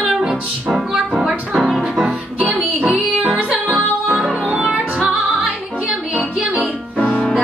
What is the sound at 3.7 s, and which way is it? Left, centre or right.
Music, centre.